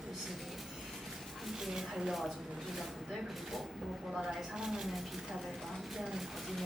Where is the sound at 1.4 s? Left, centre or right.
Centre.